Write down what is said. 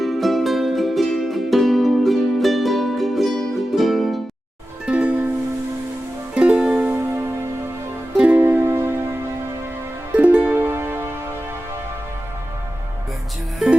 Będzie.